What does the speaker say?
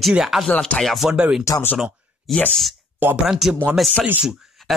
Nigeria Atalanta yafoɔ no bɛwe ntam so no. Yes, ɔaberante Mohamed Salisu.